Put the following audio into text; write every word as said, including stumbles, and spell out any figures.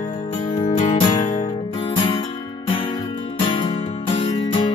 (no speech)